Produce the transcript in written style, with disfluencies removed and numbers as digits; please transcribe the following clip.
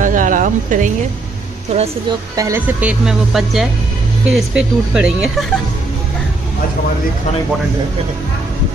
आराम करेंगे थोड़ा सा, जो पहले से पेट में वो पच जाए, फिर इस पर टूट पड़ेंगे। आज हमारे लिए खाना इम्पोर्टेंट है।